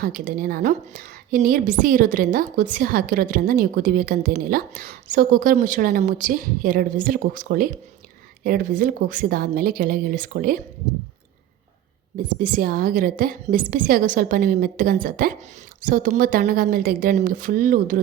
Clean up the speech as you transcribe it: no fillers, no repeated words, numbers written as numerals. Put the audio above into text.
ಹಾಕಿದ್ದೀನಿ ನಾನು. ಈ ನೀರು ಬಿಸಿ ಇರೋದ್ರಿಂದ, ಕುದಿಸಿ ಹಾಕಿರೋದ್ರಿಂದ ನೀವು ಕುದಿಬೇಕಂತೇನಿಲ್ಲ. ಸೊ ಕುಕ್ಕರ್ ಮುಚ್ಚಳನ ಮುಚ್ಚಿ 2 ವಿಸಿಲ್ ಕೂಗಿಸ್ಕೊಳ್ಳಿ. 2 ವಿಸಿಲ್ ಕೂಗಿಸಿದಾದಮೇಲೆ ಕೆಳಗೆ ಇಳಿಸ್ಕೊಳ್ಳಿ. ಬಿಸಿ ಬಿಸಿ ಆಗಿರುತ್ತೆ. ಬಿಸಿ ಬಿಸಿ ಆಗೋ ಸ್ವಲ್ಪ ನಿಮಗೆ ಮೆತ್ತಗನ್ಸುತ್ತೆ. ಸೊ ತುಂಬ ತಣ್ಣಗಾದ್ಮೇಲೆ ತೆಗೆದ್ರೆ ನಿಮಗೆ ಫುಲ್ಲು ಉದುರು.